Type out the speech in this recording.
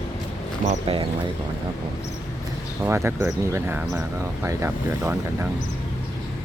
หม้อแปลงไว้ก่อนครับผม เพราะว่าถ้าเกิดมีปัญหามาก็ไฟดับเดือดร้อนกันทั้ง